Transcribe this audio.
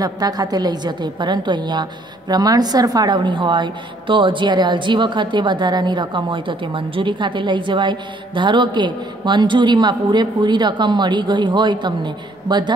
હપ્તા ખાતે લઈ જતે, પરંતુ અહીંયા પ્રમાણસર ફાળવણી હોય તો જ્યારે અરજી વખતે વધારાની રકમ હોય તો તે મંજૂરી ખાતે લઈ જવાય. ધારો કે મંજૂરીમાં પૂરેપૂરી રકમ મળી ગઈ હોય તમને બધા.